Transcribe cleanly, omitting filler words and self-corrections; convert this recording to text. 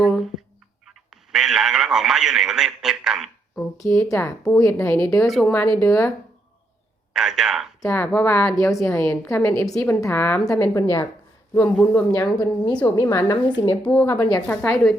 ง แม่นหลานกำลังออกมาอยู่นี่ มันเฮ็ดทำ โอเคจ้ะ ปู่เฮ็ดให้แหน่เด้อ ส่งมาแหน่เด้อ จ้า จ้า จ้า เพราะว่าเดี๋ยวสิให้ ถ้าแม่นเอฟซีเพิ่นถาม ถ้าแม่นเพิ่นอยากร่วมบุญร่วมหยัง เพิ่นมีโชคมีหมานนำจังซี้แหมปู่ ค่ะ เพิ่นอยากทักทายโดย